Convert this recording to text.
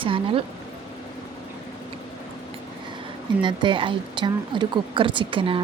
Channel. ഇന്നത്തെ item ഒരു cooker ചിക്കനാണ്.